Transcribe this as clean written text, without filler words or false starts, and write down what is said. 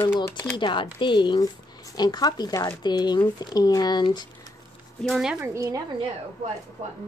Little tea dyed things and copy dyed things, and you never know what.